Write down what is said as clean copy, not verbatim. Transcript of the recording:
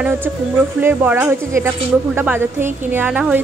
হচ্ছে কুমড়ো ফুলের বড়া হয়েছে, যেটা কুমড়ো ফুলটা বাজার থেকে কিনে আনা হয়েছে।